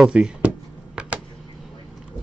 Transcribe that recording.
Healthy.